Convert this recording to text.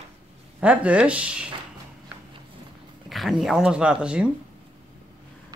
Heb dus, ik ga niet alles laten zien.